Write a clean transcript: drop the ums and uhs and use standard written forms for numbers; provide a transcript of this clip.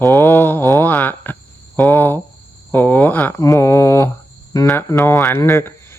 โห โหอะ โห โหอะโม นะนออัน